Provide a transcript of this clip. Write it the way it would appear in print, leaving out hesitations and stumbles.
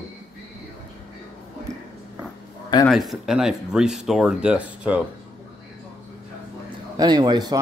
And I've restored this too. Anyway, so